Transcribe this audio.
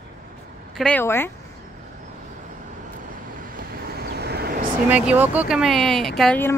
Creo, ¿eh? Si me equivoco, que alguien me